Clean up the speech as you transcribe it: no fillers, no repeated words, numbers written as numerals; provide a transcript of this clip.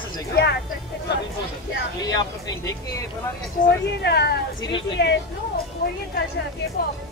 Yeah, ये आप लोग कहीं देख के बना रहे हैं? Korean, BTS, no, Korean culture, K-pop.